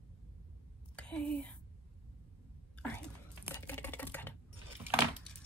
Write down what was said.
Okay. All right. Good, good, good, good, good.